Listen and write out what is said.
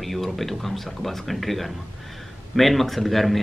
یورپ توکا ہم سک باز کنٹری گرما۔ مین مقصد گرم۔